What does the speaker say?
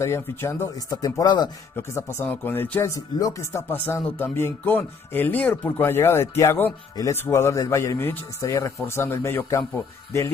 Estarían fichando esta temporada. Lo que está pasando con el Chelsea, lo que está pasando también con el Liverpool con la llegada de Thiago, el exjugador del Bayern Múnich, estaría reforzando el medio campo del